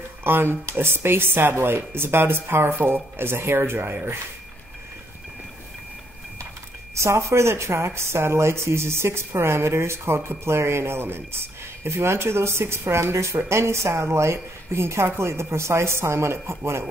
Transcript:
On a space satellite is about as powerful as a hairdryer. Software that tracks satellites uses 6 parameters called Keplerian elements. If you enter those 6 parameters for any satellite, you can calculate the precise time when it